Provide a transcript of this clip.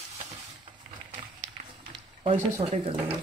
और इसे सौटे कर लेंगे।